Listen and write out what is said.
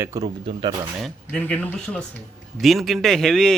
ఎక్కువ రుబ్బుతుంటారు అని. దీనికి ఎన్ని బుషులు వస్తాయి? దీనికంటే హెవీ.